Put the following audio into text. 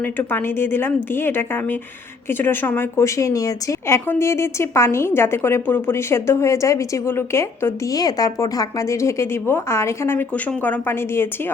একটু পানি দিয়ে দিলাম, দিয়ে এটাকে আমি কিছুটা সময় কষিয়ে নিয়েছি। এখন দিয়ে দিচ্ছি পানি, যাতে করে পুরোপুরি সেদ্ধ হয়ে যায় বিচিগুলোকে। তো দিয়ে তারপর ঢাকনা দিয়ে ঢেকে দিব। আর এখানে আমি কুসুম গরম পানি দিয়েছি।